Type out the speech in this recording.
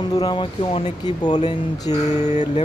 বন্ধুরা, আমাকে অনেকেই বলেন যে।